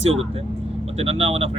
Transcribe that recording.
ಹೋಗುತ್ತೆ. ಮತ್ತು ನನ್ನ ಅವನ.